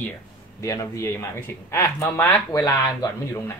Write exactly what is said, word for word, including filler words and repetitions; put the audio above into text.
Year. The end of the year ยังมาไม่ถึง อ่ะ มา mark เวลาก่อนมันอยู่ตรงไหน